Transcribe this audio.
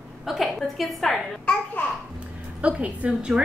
Okay, let's get started. Okay. Okay, so George.